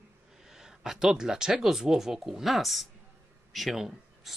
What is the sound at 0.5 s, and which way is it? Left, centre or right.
Speech, centre.